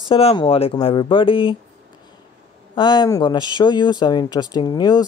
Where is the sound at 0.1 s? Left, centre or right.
Left.